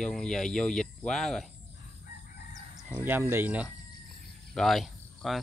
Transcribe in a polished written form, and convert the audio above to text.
Giờ vô dịch quá rồi, không dám đi nữa. Rồi.